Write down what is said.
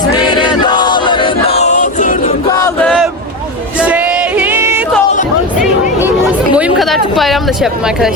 İzmir'in dağlarında oturdum kaldım. Şehit oldum. Boyum kadar Türk bayrağımı da şey yaptım arkadaşlar.